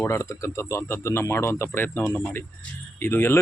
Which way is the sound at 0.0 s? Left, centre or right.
Left.